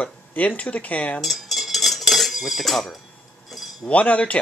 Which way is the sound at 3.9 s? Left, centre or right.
Left.